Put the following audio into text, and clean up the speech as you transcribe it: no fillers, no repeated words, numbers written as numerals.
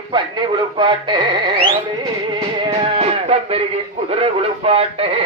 பன்னி குளிப்பாட்டே, குத்தம் பெருகி குதிரை குளிப்பாட்டே.